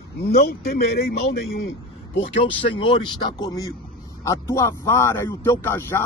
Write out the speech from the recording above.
Não temerei mal nenhum, porque o Senhor está comigo. A tua vara e o teu cajado.